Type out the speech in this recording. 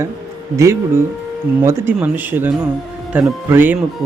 దేవుడు మొదటి మనుష్యులను తన ప్రేమపు.